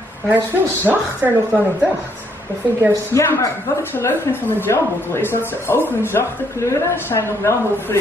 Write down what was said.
Maar hij is veel zachter nog dan ik dacht. Dat vind ik juist Ja, maar wat ik zo leuk vind van de gelbottle is dat ze ook hun zachte kleuren zijn nog wel heel fris.